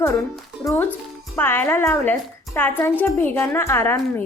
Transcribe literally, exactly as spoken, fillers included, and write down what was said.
करून रोज पायाला लावल्यास टाचांच्या भेगांना आराम मिळतो.